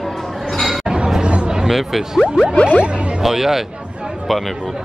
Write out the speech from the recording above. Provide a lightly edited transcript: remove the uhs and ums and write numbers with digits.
Memphis. Oh, jij? Pannenkoek.